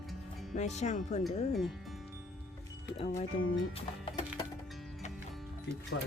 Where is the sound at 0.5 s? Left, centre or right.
Left.